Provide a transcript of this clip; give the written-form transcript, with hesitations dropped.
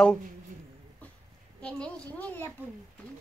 Que no enseñe la puntita.